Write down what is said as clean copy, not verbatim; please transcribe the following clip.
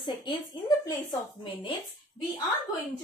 Seconds in the place of minutes, we are going to